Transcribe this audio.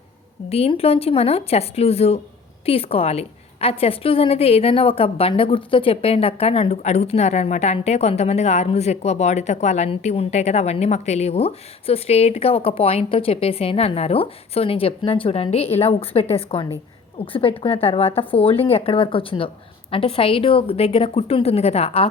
దీంట్లోంచి మనం chest loose తీసుకోవాలి. ఆ చెస్ట్ లూజ్ అనేది ఏదైనా ఒక బండ గుర్తుతో చెప్పేయండి అక్క అని అడుగుతున్నారనమాట. అంటే కొంతమందికి ఆర్మ్ లూజ్ ఎక్కువ, బాడీ తక్కువ అలాంటివి ఉంటాయి కదా, అవన్నీ మాకు తెలియవు. సో స్ట్రేట్గా ఒక పాయింట్తో చెప్పేసేయండి అన్నారు. సో నేను చెప్తున్నాను చూడండి, ఇలా ఉక్స్ పెట్టేసుకోండి. ఉక్స్ పెట్టుకున్న తర్వాత ఫోల్డింగ్ ఎక్కడి వరకు వచ్చిందో, అంటే సైడ్ దగ్గర కుట్టు ఉంటుంది కదా, ఆ